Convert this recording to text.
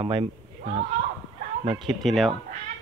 ำไว้นะครับ เมื่อคลิปที่แล้ว